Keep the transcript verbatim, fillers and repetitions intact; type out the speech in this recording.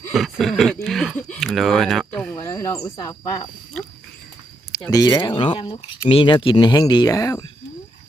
สวัสดี เลยเนาะ จงไว้แล้วพี่น้องอุตส่าห์ฟ้าว ดีแล้วเนาะ มีแนวกินแห้งดีแล้ว